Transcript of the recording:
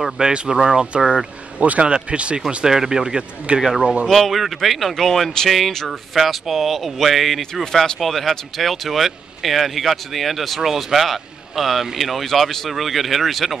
Third base with a runner on third. What was kind of that pitch sequence there to be able to get a guy to roll over? Well, we were debating on going change or fastball away, and he threw a fastball that had some tail to it, and he got to the end of Cirillo's bat. You know, he's obviously a really good hitter. He's hitting over